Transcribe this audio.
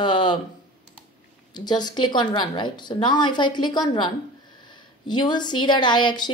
just click on run, right? So now if I click on run, you will see that I